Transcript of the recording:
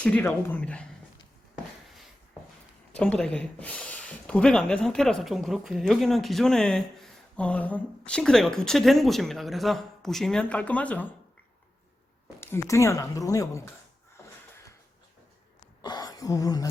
실이라고 봅니다. 전부 다 이게 도배가 안 된 상태라서 좀 그렇고요. 여기는 기존에 싱크대가 교체된 곳입니다. 그래서 보시면 깔끔하죠. 여기 등이 하나 안 들어오네요, 보니까. 이 부분은.